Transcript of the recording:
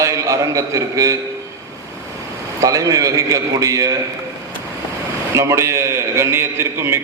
அரங்கத்திற்கு தலைமை வகிக்கக்கூடிய நம்முடைய கண்ணியத்திற்கும்.